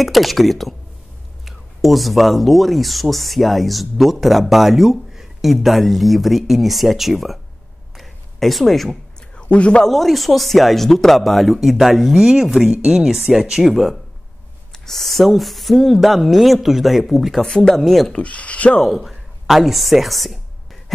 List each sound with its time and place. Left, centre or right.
0.0 s speech: centre
8.0 s a sound: centre
9.4 s speech: left
9.8 s speech: centre
17.4 s speech: centre
17.7 s speech: centre
18.1 s speech: left
18.8 s a woman's voice: centre